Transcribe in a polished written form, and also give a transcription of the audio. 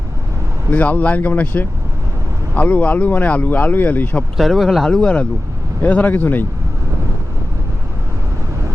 আলু লাইন কেমন আসছে, আলু আলু মানে আলু, আলুই আলু, সব চারিপাশে খালি আলু আর আলু, এছাড়া কিছু নেই।